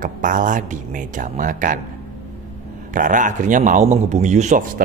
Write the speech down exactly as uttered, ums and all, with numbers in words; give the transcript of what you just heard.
Kepala di meja makan. Rara akhirnya mau menghubungi Yusuf setelah.